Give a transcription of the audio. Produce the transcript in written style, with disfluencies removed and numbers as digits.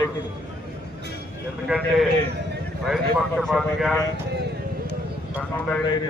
ఎందుకంటే రైతు పక్షపాతిగా సంఘం డైరీ.